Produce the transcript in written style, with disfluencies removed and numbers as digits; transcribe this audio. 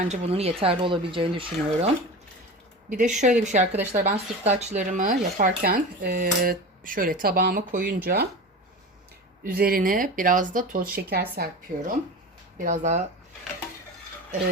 Bence bunun yeterli olabileceğini düşünüyorum. Bir de şöyle bir şey arkadaşlar, ben sütlaçlarımı yaparken şöyle tabağıma koyunca üzerine biraz da toz şeker serpiyorum. Biraz daha.